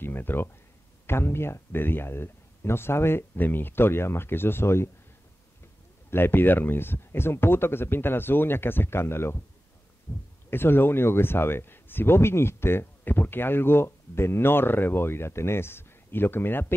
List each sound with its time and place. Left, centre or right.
0.0 s speech: left
6.0 s speech: left
10.5 s speech: left